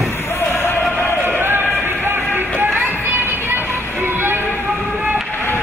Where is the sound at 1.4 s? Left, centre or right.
Right.